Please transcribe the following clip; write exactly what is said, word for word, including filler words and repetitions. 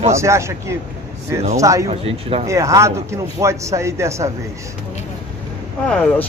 Você acha que Senão, saiu a gente já errado, que não pode sair dessa vez? Ah, acho.